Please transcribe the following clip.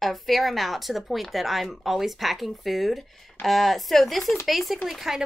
a fair amount to the point that I'm always packing food. So this is basically kind of